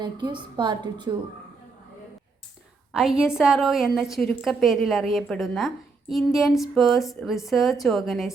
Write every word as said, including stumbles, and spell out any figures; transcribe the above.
Quiz part two. I S R O എന്ന ചുരുക്കപ്പേരിൽ അറിയപ്പെടുന്ന Indian space research organisation.